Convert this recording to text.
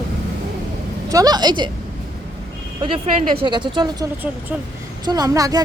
চলো, এই যে ওই যে ফ্রেন্ড এসে গেছে, চলো চলো চলো চলো চলো, আমরা আগে।